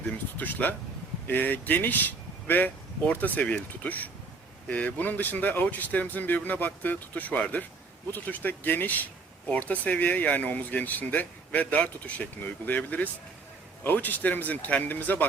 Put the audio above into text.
Dediğimiz tutuşla geniş ve orta seviyeli tutuş. Bunun dışında avuç içlerimizin birbirine baktığı tutuş vardır. Bu tutuşta geniş, orta seviye yani omuz genişliğinde ve dar tutuş şeklinde uygulayabiliriz. Avuç içlerimizin kendimize